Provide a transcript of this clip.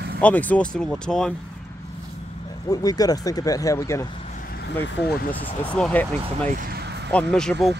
I'm exhausted all the time. We've got to think about how we're going to move forward, and it's not happening for me. I'm miserable.